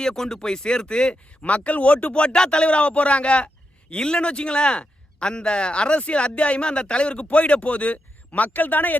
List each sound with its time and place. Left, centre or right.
0.0 s speech: centre; by 9.0 s left